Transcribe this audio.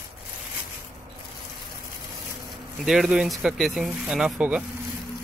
1.5-2 inch का casing enough होगा।